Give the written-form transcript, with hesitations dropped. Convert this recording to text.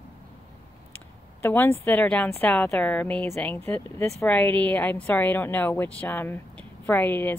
The ones that are down south are amazing. This variety, I'm sorry, I don't know which variety it is.